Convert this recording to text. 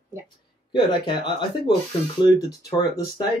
Yeah. Good, okay. I think we'll conclude the tutorial at this stage.